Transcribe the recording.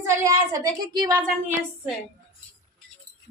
চলে আসে, দেখি কি বাজার নিয়ে এসছে।